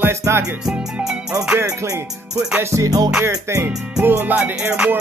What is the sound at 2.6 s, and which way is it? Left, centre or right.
Music, right.